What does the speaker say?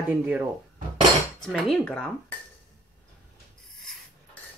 غادي نديرو 80 غرام.